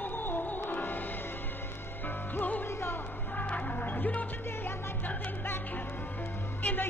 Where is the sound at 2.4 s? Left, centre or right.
Left.